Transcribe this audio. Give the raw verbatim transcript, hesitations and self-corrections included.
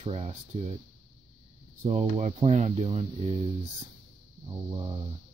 Contrast to it. So what I plan on doing is I'll uh,